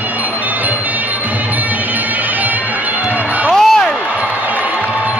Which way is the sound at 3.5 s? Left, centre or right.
Centre.